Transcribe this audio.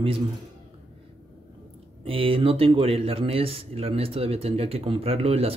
Mismo. No tengo el arnés todavía tendría que comprarlo. Las